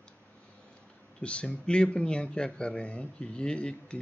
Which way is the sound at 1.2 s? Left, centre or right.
Centre.